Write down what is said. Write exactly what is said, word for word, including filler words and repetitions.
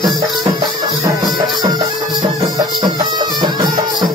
(no speech)